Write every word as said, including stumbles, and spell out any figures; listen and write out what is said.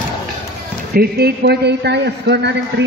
fifty-eight forty-eight tayo. Score natin three.